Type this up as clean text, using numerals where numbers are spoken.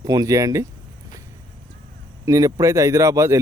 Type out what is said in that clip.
Phone చేయండి. నేను ఎప్పుడైతే హైదరాబాద్.